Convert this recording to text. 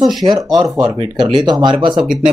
share और forfeit कर लिए, तो हमारे पास अब कितने